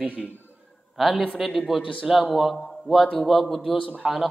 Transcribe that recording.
Raalli fudhedhi booch Islaamuwa waatiin Waaq guddiyoo subhaanahu.